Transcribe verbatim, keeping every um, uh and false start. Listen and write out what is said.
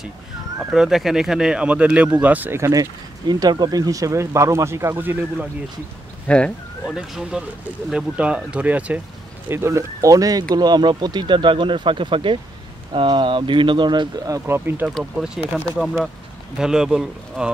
আপনারা দেখেন এখানে আমাদের লেবু গাছ, এখানে ইন্টারক্রপিং হিসেবে বারো মাসি কাগজি লেবু লাগিয়েছি। হ্যাঁ, অনেক সুন্দর লেবুটা ধরে আছে। এই ধরনের অনেকগুলো আমরা প্রতিটা ড্রাগনের ফাঁকে ফাঁকে বিভিন্ন ধরনের ক্রপ ইন্টারক্রপ করেছি। এখান থেকে আমরা ভ্যালুয়েবল।